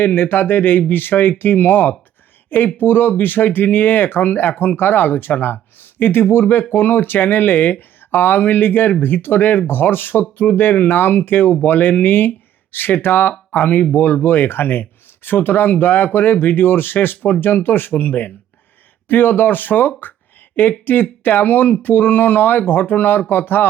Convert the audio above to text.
নেতাদের এই বিষয়ে কি মত, এই পুরো বিষয়টি নিয়ে এখনকার আলোচনা। ইতিপূর্বে কোনো চ্যানেলে আওয়ামী লীগের ভিতরের ঘরশত্রুদের নাম কেউ বলেননি, সেটা আমি বলবো এখানে। সুতরাং দয়া করে ভিডিওর শেষ পর্যন্ত শুনবেন। প্রিয় দর্শক, একটি তেমন পূর্ণ নয় ঘটনার কথা।